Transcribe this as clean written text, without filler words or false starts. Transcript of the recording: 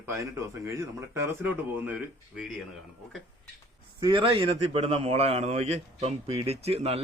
18 ദിവസം കഴിഞ്ഞ് നമ്മുടെ ടെറസിലോട്ട് പോകുന്ന ഒരു വീഡിയോ ആണ് കാണുന്നത്. ഓക്കെ, സിറ ഇനത്തിൽപ്പെടുന്ന മുളകാണ്. നോക്കി ഇപ്പം പിടിച്ച് നല്ല.